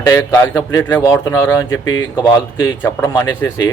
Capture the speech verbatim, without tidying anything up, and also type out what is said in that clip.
అంటే కాగితం ప్లేట్లే వాడుతున్నారు అని చెప్పి ఇంకా వాళ్ళకి చెప్పడం మానేసేసి.